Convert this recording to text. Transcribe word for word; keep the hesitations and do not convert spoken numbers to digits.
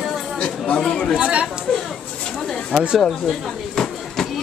हाल्छु हाल्छु।